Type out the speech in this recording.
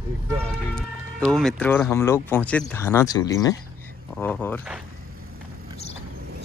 तो मित्रों और हम लोग पहुंचे धानाचूली में और।